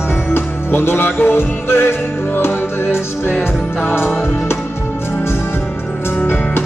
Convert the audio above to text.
Cuando la contemplo al despertar.